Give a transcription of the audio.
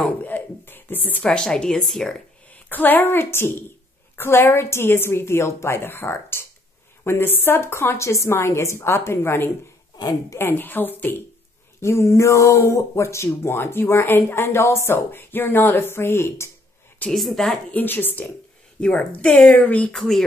This is fresh ideas here. Clarity. Clarity is revealed by the heart. When the subconscious mind is up and running and healthy, you know what you want. You are, and also you're not afraid. Isn't that interesting? You are very clear.